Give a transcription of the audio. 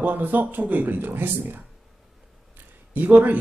하면서 청구이익을 인정을 했습니다. 이거를